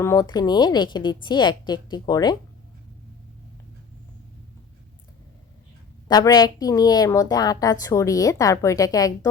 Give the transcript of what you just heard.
মধ্যে নিয়ে রেখে দিচ্ছি একটি একটি করে। তারপরে একটি নিয়ে এর মধ্যে আটা ছড়িয়ে তারপর এটাকে একদম